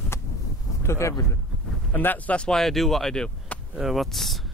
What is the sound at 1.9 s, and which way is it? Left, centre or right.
Speech, left.